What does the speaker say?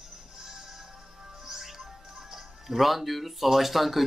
Run diyoruz. Savaştan kaçıyoruz.